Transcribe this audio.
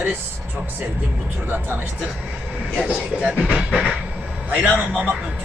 Çok sevdim, bu turda tanıştık. Gerçekten hayran olmamak mümkün.